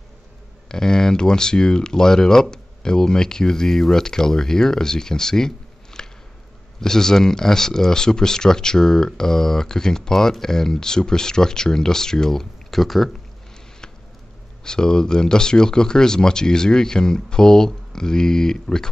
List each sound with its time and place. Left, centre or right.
0.7 s speech: centre
6.0 s a sound: centre
6.8 s speech: centre
14.6 s speech: centre